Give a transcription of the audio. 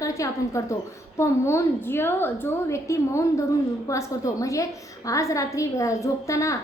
प्रकारचे आपण करतो. पण मौन, जो व्यक्ती मौन धरून उपवास करतो, म्हणजे आज रात्री झोपताना.